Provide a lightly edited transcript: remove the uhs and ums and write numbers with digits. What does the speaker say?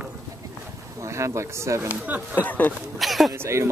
Well, I had like 7. I just ate them.